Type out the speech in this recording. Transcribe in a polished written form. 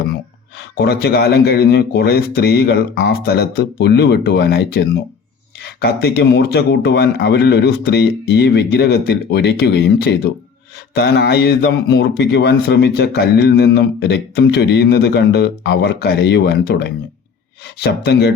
കുറച്ചു കാലം കഴിഞ്ഞ് കുറേ സ്ത്രീകൾ ആ സ്ഥലത്ത് പുല്ലുവെട്ടുവാനായി ചെന്നു. കത്തിക്ക് മൂർച്ച കൂട്ടുവാൻ അവരിലൊരു സ്ത്രീ ഈ വിഗ്രഹത്തിൽ ഉരയ്ക്കുകയും ചെയ്തു. താൻ ആയുധം മൂർപ്പിക്കുവാൻ ശ്രമിച്ച കല്ലിൽ നിന്നും രക്തം ചൊരിയുന്നത് കണ്ട് അവർ കരയുവാൻ തുടങ്ങി. ശബ്ദം.